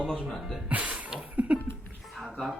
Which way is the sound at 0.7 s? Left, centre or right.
Right.